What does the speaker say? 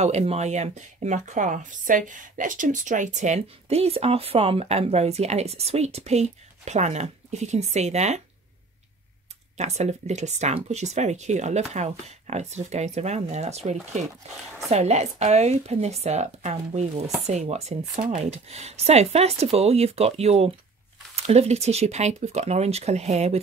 In my craft. So let's jump straight in. These are from Rosie, and it's Sweetpea Planner. If you can see there, that's a little stamp, which is very cute. I love how it sort of goes around there. That's really cute. So let's open this up and we will see what's inside. So first of all, you've got your lovely tissue paper. We've got an orange colour here with